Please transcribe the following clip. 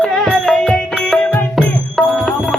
பேரை எழுதி வச்சு மாமா.